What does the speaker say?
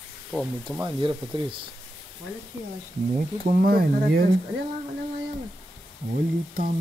Pô, muito maneira, Patrícia. Olha aqui, elas. Muito maneiro. Olha lá ela. Olha o tamanho.